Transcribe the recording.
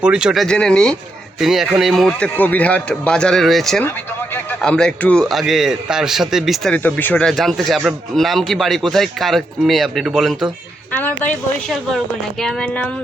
পরিচয়টা জেনে নিই। তিনি এখন এই মুহূর্তে কবিরহাট বাজারে রয়েছেন। আমরা একটু আগে তার সাথে বিস্তারিত বিষয়টা জানতে চাই। আপনার নাম কি, বাড়ি কোথায়, কার মেয়ে আপনি একটু বলেন তো। আমার বাড়ি বরিশাল বরগুনা, গ্রামের নাম।